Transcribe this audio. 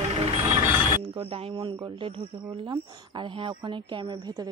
Senco diamond গোল্ডে ঢুকে পড়লাম। আর হ্যাঁ, ওখানে ক্যামেরা ভেতরে।